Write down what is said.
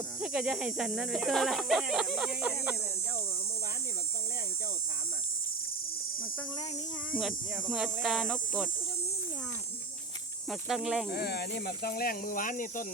ถ้าก็จะให้สันนั่นไปเจอละ แรงอะไม่ใช่นี่เจ้าเมื่อวานนี่บักต้องแรงเจ้าถามอ่ะ มันต้องแรกนี่ไง เหมือนตานกกด หมักต้องแรง เอออันนี้หมักต้องแรงเมื่อวานนี่ต้น